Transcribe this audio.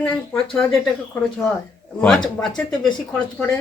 5-6 হাজার টাকা খরচ হয়। মাছেতে বেশি খরচ পড়ে।